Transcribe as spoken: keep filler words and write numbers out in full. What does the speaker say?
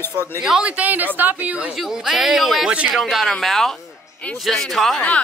Fuck, nigga. The only thing that's stopping you is you laying your ass. What, you don't got a mouth? Just talk.